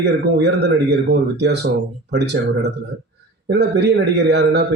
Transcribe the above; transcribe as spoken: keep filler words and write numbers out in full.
நடிகருக்கும் உயர்ந்த நடிகருக்கும் ஒரு வித்தியாசம் படித்தேன் ஒரு இடத்துல. என்னன்னா, பெரிய நடிகர் யாருன்னா?